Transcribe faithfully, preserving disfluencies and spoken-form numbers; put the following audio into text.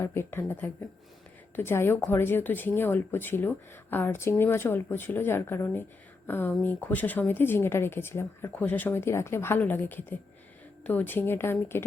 আর পেট ঠান্ডা থাকবে। তো যাই হোক, ঘরে যেহেতু ঝিঙে অল্প ছিল আর চিংড়ি মাছও অল্প ছিল, যার কারণে আমি খোসা সমেতই ঝিঙেটা রেখেছিলাম। আর খোসা সমেতই রাখলে ভালো লাগে খেতে। তো ঝিঙেটা আমি কেটে।